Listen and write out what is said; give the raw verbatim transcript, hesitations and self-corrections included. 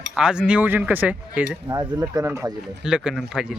आज नियोजन कसं आहे हे? आज लक्कनन फाजील आहे. लखन फाजील.